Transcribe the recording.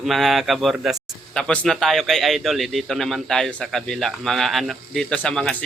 Mga kabordas. Tapos na tayo kay Idol eh. Dito naman tayo sa kabila. Mga ano, dito sa mga